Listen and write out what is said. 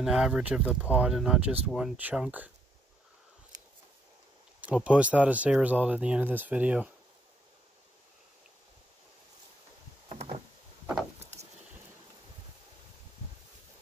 An average of the pod and not just one chunk. We'll post that assay result at the end of this video.